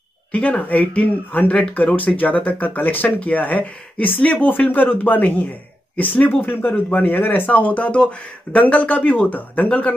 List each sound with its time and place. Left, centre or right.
0.3 s speech: left